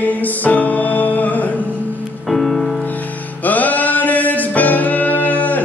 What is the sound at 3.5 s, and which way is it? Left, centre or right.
Music, left.